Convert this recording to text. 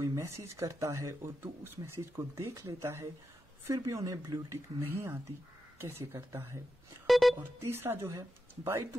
Message करता है और तू उस मैसेज को देख लेता है, फिर भी उन्हें ब्लू टिक नहीं आती, कैसे करता है? और तीसरा जो है, भाई तू।